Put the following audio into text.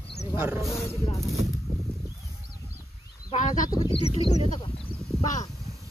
अरे बाबा, तिकडं आता. बाळा जातो का? ती किटली घेऊन येतो का बाळा?